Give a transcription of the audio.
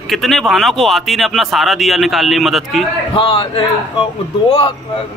कितने वाहनों को हाथी ने अपना सहारा दिया, निकालने में मदद की? हाँ, दो।